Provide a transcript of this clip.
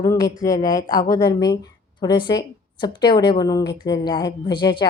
घेतलेले आहेत. अगोदर मी थोडेसे चपटे वडे बनवून घेतलेले आहेत भज्याच्या.